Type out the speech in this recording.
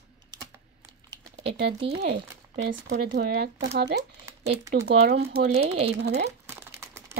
এটা দিয়ে প্রেস করে ধরে রাখতে হবে। একটু গরম হলেই এইভাবে।